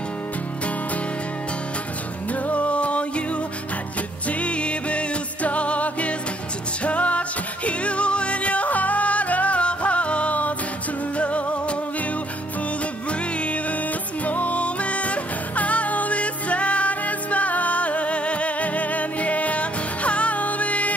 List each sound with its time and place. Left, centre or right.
2.4 s music: left
4.3 s music: left
13.4 s music: left